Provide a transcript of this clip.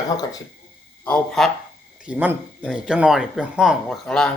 เฮาก็สิเอาผักที่มันนี่จักหน่อยนี่ไปฮองไว้ข้างล่าง